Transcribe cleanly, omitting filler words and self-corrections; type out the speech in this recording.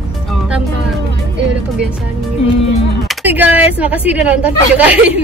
Tanpa ya udah kebiasaan gitu. Oke guys, makasih udah nonton video kali ini.